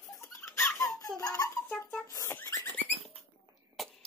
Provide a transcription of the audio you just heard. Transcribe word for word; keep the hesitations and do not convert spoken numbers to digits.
Chop chop.